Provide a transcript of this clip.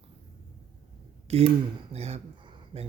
กินนะครับแบ่ง